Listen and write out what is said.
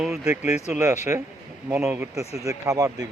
দেখলেই চলে আসে, মনে করতেছে যে খাবার দিব।